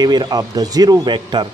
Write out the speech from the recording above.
Of the zero vector.